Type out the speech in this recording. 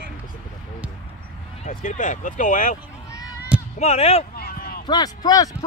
All right, let's get it back. Let's go, Al. Come on, Al. Press, press, press.